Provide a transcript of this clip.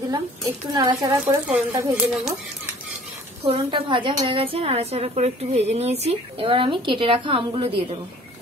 দিলাম। একটু নাড়াচাড়া করে ফোড়নটা ভেজে নেব। ফোড়নটা ভাজা হয়ে গেছে, নাড়াচাড়া করে একটু ভেজে নিয়েছি। এবার আমি কেটে রাখা আমগুলো দিয়ে দেবো।